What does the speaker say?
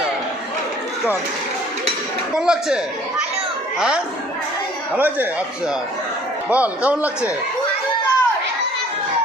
চল, কেমন লাগছে? হ্যাঁ, ভালো হয়েছে। আচ্ছা বল, কেমন লাগছে?